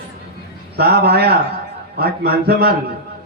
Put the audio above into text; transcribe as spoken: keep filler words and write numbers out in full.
सहा बाया, पाच माणसं मारले.